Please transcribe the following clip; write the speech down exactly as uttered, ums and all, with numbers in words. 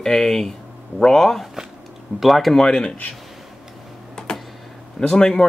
A raw black and white image. And this will make more